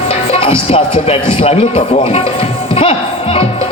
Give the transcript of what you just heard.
আস্তে আস্তে যাইতে লাগলো তখন। হ্যাঁ।